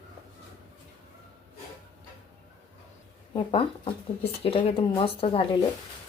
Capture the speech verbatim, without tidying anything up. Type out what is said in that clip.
हे पहा, आपले बिस्किटं किती मस्त झालेले.